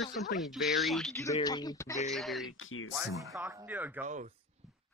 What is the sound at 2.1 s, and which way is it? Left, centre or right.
Speech, centre.